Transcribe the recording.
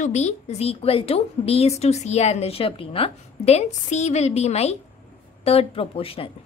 To B is equal to B is to C இருந்துச்சு அப்படின்னா, then C will be my third proportional.